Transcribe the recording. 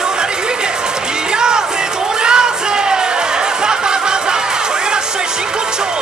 なり響け。いやせどりゃせ。さあさあさあさあ、これらっしゃい真骨頂。